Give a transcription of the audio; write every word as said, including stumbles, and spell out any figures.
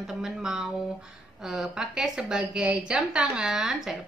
Teman-teman mau eh, pakai sebagai jam tangan, saya